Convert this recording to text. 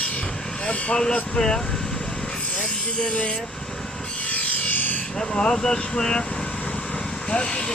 Hem parlatmaya, hem dilemeye, hem ağız açmaya, her türlü.